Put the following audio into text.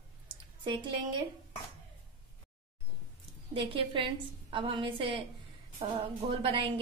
सेक लेंगे। देखिए फ्रेंड्स, अब हम इसे घोल बनाएंगे।